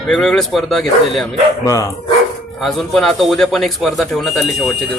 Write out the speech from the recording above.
वेगवेगळ्या स्पर्धा घेतलेल्या आम्ही. अजून पण आता उद्या पण एक स्पर्धा ठेवण्यात आली शेवटच्या दिवशी.